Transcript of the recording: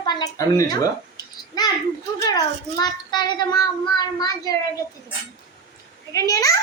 আমি নিয়েছি বা। না, দুটো দাও। মা তাহলে তো মা মা মা জোড়া রেখে দেবো। এটা নিয়ে নাও।